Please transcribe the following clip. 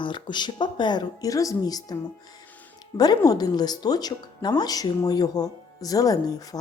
Аркуші паперу і розмістимо. Беремо один листочок, намащуємо його зеленою фарбою.